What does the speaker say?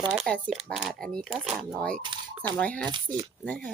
180 บาท อันนี้ก็300 350นะคะ